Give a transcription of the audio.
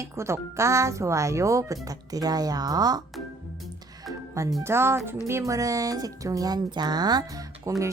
구독과 좋아요 부탁드려요. 먼저 준비물은 색종이 한 장, 꾸밀